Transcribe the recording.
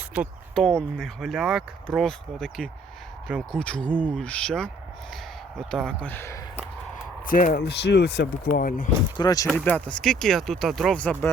100-тонний голяк, просто такий прям кучугурща. Отак от. Це лишилося буквально. Коротше, ребята, скільки я тут дров забирав?